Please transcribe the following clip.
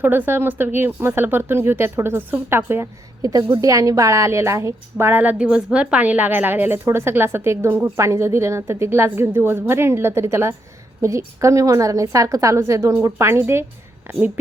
थोडंसं मस्तपैकी मसाला परतून घेऊ, त्यात थोडंसं सूप टाकूया. इथं गुड्डी आणि बाळा आलेला आहे. बाळाला दिवसभर पाणी लागायला लागलेलं आहे. थोडंसं ग्लासात एक दोन घोट पाणी जर दिलं ना, तर ते ग्लास घेऊन दिवसभर हिंडलं तरी त्याला म्हणजे कमी होणार नाही. सारखं चालूच आहे, दोन घोट पाणी दे मी.